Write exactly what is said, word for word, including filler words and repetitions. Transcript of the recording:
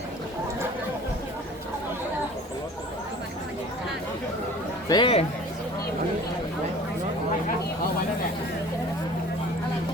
เซ่ เอาไว้นั่นแหละ